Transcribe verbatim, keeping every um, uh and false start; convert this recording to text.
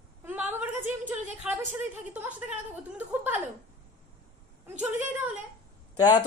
মা বাবার কাছে আমি চলে যাই, খারাপের সাথেই থাকি, তোমার সাথে কেন থাকবো? তুমি তো খুব ভালো, আমি চলে যাই তাহলে। তা এত।